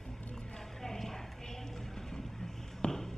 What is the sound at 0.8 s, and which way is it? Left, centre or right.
Clip-clop, centre.